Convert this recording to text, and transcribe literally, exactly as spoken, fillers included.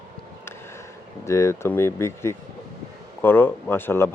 যে তুমি বিক্রি করো, মাশাআল্লাহ।